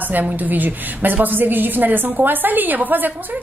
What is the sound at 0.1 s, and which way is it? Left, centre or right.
A woman's voice, right.